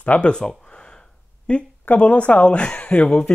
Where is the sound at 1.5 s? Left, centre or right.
Left.